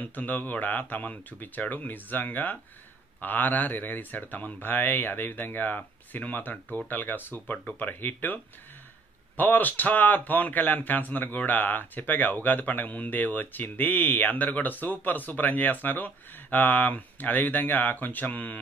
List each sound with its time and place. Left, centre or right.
0.0 s a man's voice: left
9.4 s a man's voice: left